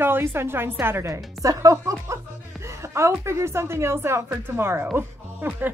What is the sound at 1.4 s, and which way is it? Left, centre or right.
Speech, right.